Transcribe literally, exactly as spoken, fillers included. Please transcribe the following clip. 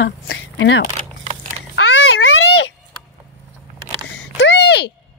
I know. All right, ready? Three,